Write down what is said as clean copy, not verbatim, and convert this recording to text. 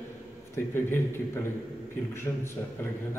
W tej wielkiej pielgrzymce, pelegrynacji.